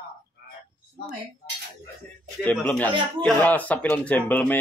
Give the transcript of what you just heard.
Jemblem yang kita sepilen jemblem.